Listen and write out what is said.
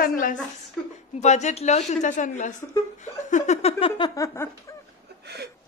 Sun glass, budget లో చుచ్చా sun glass.